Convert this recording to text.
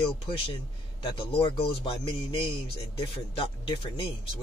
Pushing that the Lord goes by many names and different names.